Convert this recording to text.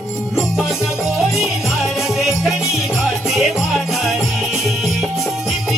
रूपान गोरी नार देखणी गाते बाजारी. किती.